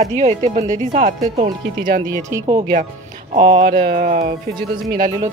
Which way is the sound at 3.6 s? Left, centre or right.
Right.